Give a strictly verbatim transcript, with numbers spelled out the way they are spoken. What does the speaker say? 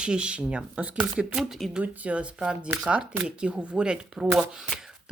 Очищення, оскільки тут ідуть е, справді карти, які говорять про.